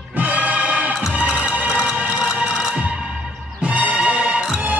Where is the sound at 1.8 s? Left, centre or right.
Centre.